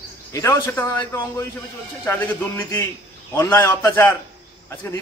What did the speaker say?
এটাও সেটা একটা অঙ্গ হিসেবে চলছে। চারিদিকে দুর্নীতি, অন্যায়, অত্যাচার। আজকে।